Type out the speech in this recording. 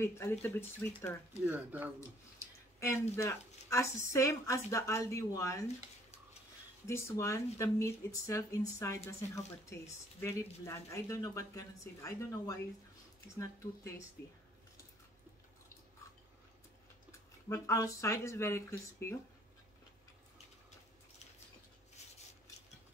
A little bit sweeter. Yeah, that. And as the same as the Aldi one, this one, the meat itself inside doesn't have a taste. Very bland. I don't know what gonna say. I don't know why it's not too tasty. But outside is very crispy.